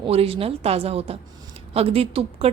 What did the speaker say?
Original ताजा होता. अगदी तुपकट.